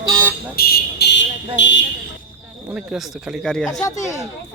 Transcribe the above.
অনেক ব্যস্ত, খালি গাড়ি আছে।